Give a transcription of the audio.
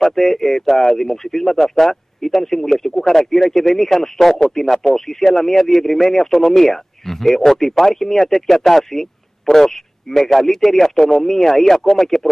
Είπατε, τα δημοψηφίσματα αυτά ήταν συμβουλευτικού χαρακτήρα και δεν είχαν στόχο την απόσχηση, αλλά μια διευρυμένη αυτονομία. Ότι υπάρχει μια τέτοια τάση προς μεγαλύτερη αυτονομία ή ακόμα και προς